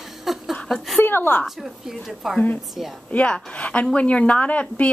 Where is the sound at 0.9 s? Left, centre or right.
Left.